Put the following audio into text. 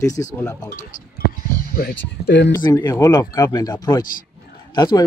This is all about it. Right. Using a whole of government approach. That's why.